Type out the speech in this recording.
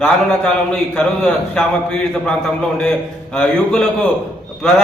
రానున్న కాలంలో ఈ కరువు క్షామ పీడిత ప్రాంతంలో ఉండే యువకులకు.